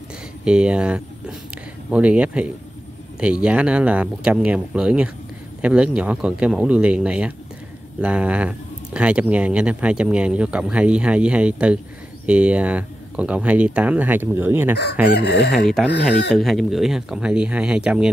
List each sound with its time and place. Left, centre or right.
0.5 s speech: centre
3.4 s speech: centre
15.0 s speech: left
15.5 s speech: centre
15.9 s speech: left
16.3 s speech: centre